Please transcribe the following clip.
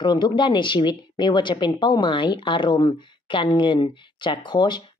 รวมทุกด้านในชีวิตไม่ว่าจะเป็นเป้าหมาย อารมณ์ การเงิน จากโค้ช